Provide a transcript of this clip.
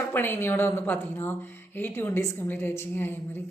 பண்ணி இன்னையோட வந்து பார்த்தீங்கன்னா 81 டேஸ் கம்ப்ளீட் ஆயிடுச்சுங்க. I am very.